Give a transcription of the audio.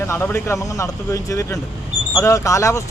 നടപടിക്രമങ്ങൾ നടത്തുകയും ചെയ്തിട്ടുണ്ട്. അത് കാലാവസ്ഥ.